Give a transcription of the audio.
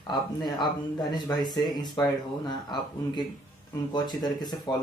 आप दानिश भाई से इंस्पायर्ड हो ना, आप उनको अच्छी तरीके से फॉलो।